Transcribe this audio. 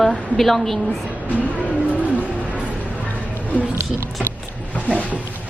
Belongings. No.